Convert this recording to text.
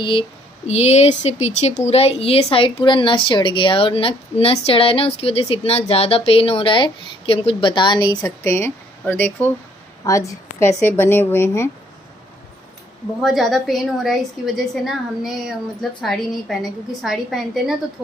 ये से पीछे पूरा ये साइड पूरा नस चढ़ गया और नस चढ़ा है ना, उसकी वजह से इतना ज़्यादा पेन हो रहा है कि हम कुछ बता नहीं सकते हैं। और देखो आज कैसे बने हुए हैं, बहुत ज़्यादा पेन हो रहा है। इसकी वजह से ना हमने मतलब साड़ी नहीं पहना, क्योंकि साड़ी पहनते ना तो।